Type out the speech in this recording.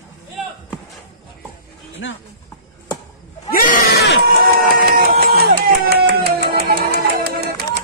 Ano? Yeah!